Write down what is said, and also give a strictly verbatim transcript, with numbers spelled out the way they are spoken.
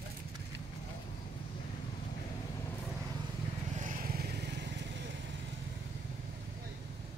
(no speech)